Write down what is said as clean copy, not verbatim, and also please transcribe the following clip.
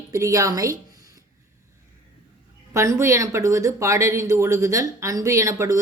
பிரியாமை. பண்பு எனப்படுவது பாடறிந்து ஒழுகுதல். அன்பு எனப்படுவது.